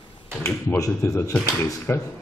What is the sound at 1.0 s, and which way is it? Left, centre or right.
Speech, left.